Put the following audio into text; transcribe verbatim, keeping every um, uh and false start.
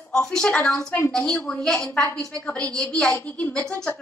Official announcement नहीं हुई है। इनफैक्ट बीच में खबरें ये भी आई थी कि मिथुन चक्रवर्ती।